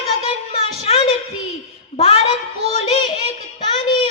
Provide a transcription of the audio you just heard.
ગગનમાં શાનથી, ભારત બોલે એકતાની.